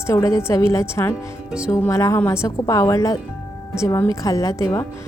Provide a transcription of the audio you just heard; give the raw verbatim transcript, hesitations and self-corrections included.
तेवढं ते चवीला छान. सो मला हा मासा खूप आवडला जेव्हा मी खाल्ला तेव्हा.